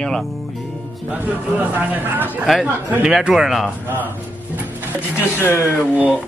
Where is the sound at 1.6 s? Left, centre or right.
Right.